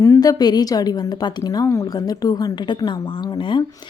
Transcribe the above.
இந்த பெரிய ஜாடி வந்து பார்த்திங்கன்னா உங்களுக்கு வந்து 200க்கு நான் வாங்கினேன்.